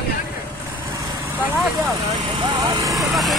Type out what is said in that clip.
Vai lá, Biel. Vai lá.